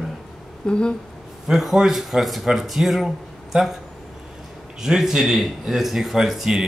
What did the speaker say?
Угу. Выходит в квартиру, так? Жители этой квартиры.